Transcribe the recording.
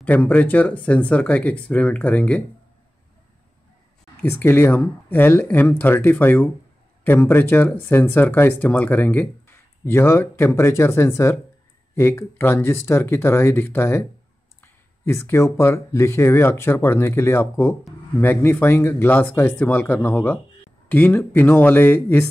Temperature sensor का एक experiment करेंगे। इसके लिए हम LM35 temperature sensor का इस्तेमाल करेंगे। यह टेम्परेचर सेंसर एक ट्रांजिस्टर की तरह ही दिखता है। इसके ऊपर लिखे हुए अक्षर पढ़ने के लिए आपको मैग्नीफाइंग ग्लास का इस्तेमाल करना होगा। 3 पिनों वाले इस